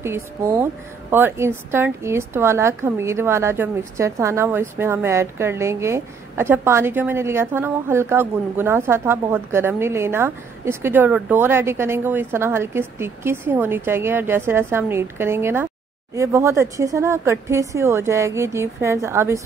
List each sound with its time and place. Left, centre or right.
0.0 s a woman's voice: centre